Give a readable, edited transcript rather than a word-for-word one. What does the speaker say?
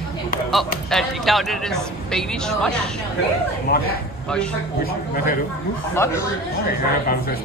Åh, er I klar over, det er Spanish mush? Mush. Mush. Hvad sagde du? Mush. Okay, jeg har bare.